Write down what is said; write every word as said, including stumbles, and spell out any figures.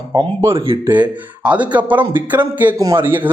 Bumper hit. அதுக்கப்புறம் Vikram K Kumar இயக்கத்தில்.